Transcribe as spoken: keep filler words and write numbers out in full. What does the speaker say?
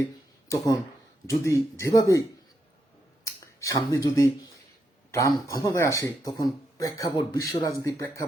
তখন যদি যেভাবে সামনে যদি ট্রাম্প ক্ষমতায় আসে, তখন প্রেক্ষাপট, বিশ্ব রাজনীতি প্রেক্ষাপট।